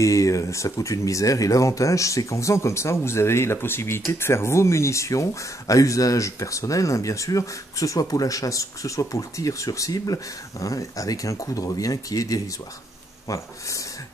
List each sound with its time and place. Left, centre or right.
0.0 s speech: left